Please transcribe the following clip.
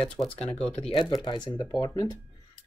That's what's going to go to the advertising department.